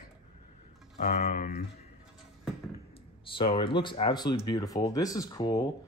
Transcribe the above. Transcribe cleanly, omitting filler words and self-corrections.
So it looks absolutely beautiful. This is cool.